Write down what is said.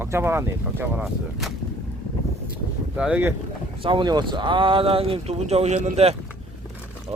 각 잡아놨네. 각 잡아놨어요. 자, 여기 사모님 왔어. 아, 사장님 두 분 잡으셨는데.